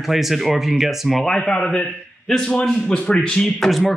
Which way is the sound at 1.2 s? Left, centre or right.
Centre.